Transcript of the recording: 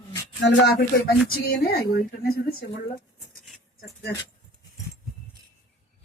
నాలుగు ఆకులు మంచిగానే అయ్యో ఇటునే చూడు చివరిలో చక్కగా.